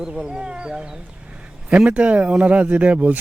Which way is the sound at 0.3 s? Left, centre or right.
Centre.